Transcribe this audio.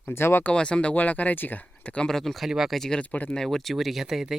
जवा कवा समजा गोळा करायची का तर कमरातून खाली वाकायची गरज पडत नाही, वरची वरी घेता येते.